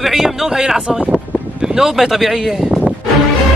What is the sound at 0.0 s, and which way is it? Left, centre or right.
A man's voice, centre.